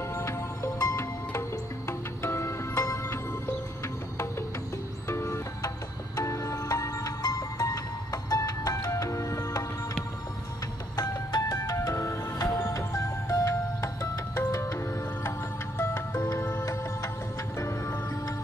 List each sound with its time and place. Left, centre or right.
0.1 s music: left
5.0 s music: left
11.0 s music: left
15.8 s music: left
17.6 s music: left